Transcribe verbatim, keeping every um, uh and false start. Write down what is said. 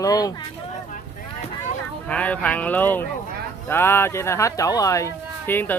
Luôn. Hai phần luôn. Đó, chị này hết chỗ rồi. Khiêng từ.